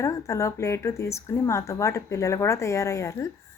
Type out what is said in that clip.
తలో ప్లేటు తీసుకుని మాతో పాటు పిల్లలు కూడా తయారయ్యారు.